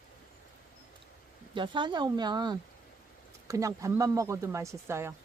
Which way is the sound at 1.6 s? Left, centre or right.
Centre.